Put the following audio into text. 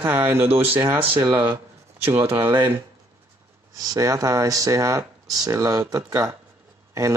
Nối đôi CHCl, trùng hợp thằng này lên CH2 CH Cl tất cả N.